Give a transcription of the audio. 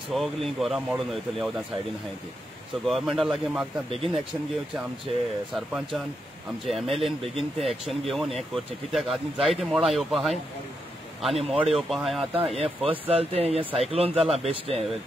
सगलीं घरां मोडून वयतलीं अवदां सायडीन आहाय ती. सो गव्हर्मेंटा लागीं मागता बेगीन एक्शन घेवचें, आमचे सरपंचान, आमचे MLAन बेगीन तें एक्शन घेवन हें करचें, कित्याक आनी जायते मोडां येवपा आहाय आनी मोड येवपा आहाय. आतां हें फर्स्ट जालें तें हें सायक्लोन जालां बेश्टें.